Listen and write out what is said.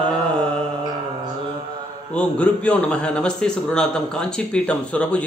ஓம் குருப்யோ நம. நமஸ்தே சுகுருநாதம் காஞ்சி பீட்டம் சுரபுஜி.